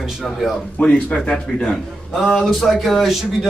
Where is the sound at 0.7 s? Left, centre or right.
Left.